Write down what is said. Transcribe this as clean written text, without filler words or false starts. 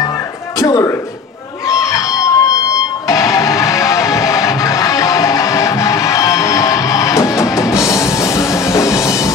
Killerik.